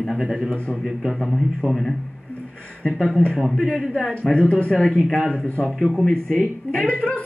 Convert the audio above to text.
Na verdade ela só veio porque ela tá morrendo de fome, né? Sempre tá com fome. Prioridade. Mas eu trouxe ela aqui em casa, pessoal, porque eu comecei... Ninguém me trouxe.